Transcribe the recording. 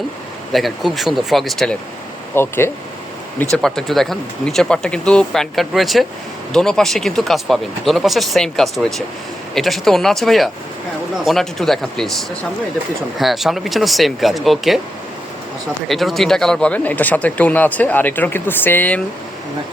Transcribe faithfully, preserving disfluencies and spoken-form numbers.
দেখেন, খুব সুন্দর ফ্রক স্টাইলের। ওকে, নিচের পার্টটা একটু দেখান। নিচের পার্টটা কিন্তু প্যান্ট কাট রয়েছে, দোনো পাশে কিন্তু কাজ পাবেন, দোনো পাশে সেম কাজ রয়েছে। এটার সাথে ওড়না আছে ভাইয়া? হ্যাঁ, ওড়না আছে। ওড়নাটা একটু দেখান প্লিজ। এটা সামনে, এটা পিছনে। হ্যাঁ, সামনে পিছনে সেম কাজ। ওকে। আর সাথে একটা ওড়না এটারও তিনটা কালার পাবেন। এটার সাথে একটা ওড়না আছে, আর এটারও কিন্তু সেম। ওড়না।